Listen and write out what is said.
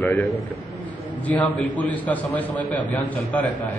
चलाया जाएगा क्या? जी हाँ, बिल्कुल, इसका समय समय पर अभियान चलता रहता है।